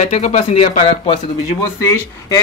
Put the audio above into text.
Até que eu posso apagar que possa ser dúvida de vocês.